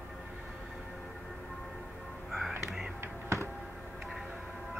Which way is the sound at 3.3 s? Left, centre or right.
Right.